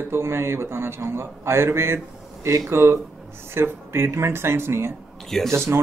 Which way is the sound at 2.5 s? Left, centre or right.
Right.